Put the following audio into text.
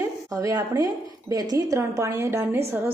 હવે આપણે 2થી 3 પાણીએ દાળને સરસ.